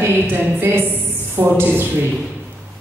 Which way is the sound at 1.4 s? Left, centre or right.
Right.